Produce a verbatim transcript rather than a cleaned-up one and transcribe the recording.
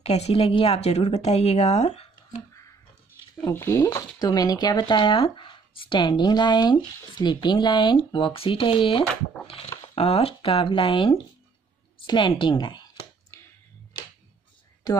कैसी लगी आप ज़रूर बताइएगा। ओके, तो मैंने क्या बताया, standing line, sleeping line, worksheet है ये, और curve line, slanting line. तो।